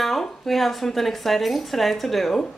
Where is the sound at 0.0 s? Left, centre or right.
Centre.